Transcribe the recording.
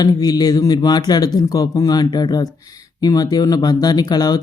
వీల్లేదు, మీరు మాట్లాడొద్దని కోపంగా అంటాడు రాజు. మీ మధ్య ఉన్న బంధాన్ని కళావతి.